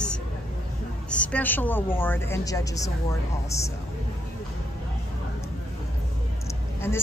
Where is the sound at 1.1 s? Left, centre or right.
Centre.